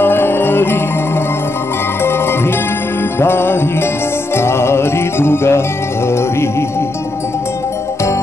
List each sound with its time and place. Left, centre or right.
0.0 s music: left
2.0 s music: left